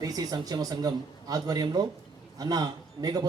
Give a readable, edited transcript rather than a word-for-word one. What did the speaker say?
BC సంక్షేమ సంఘం ఆధ్వర్యంలో అన్న మేఘ.